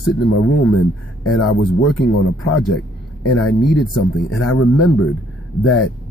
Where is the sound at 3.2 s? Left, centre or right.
Left.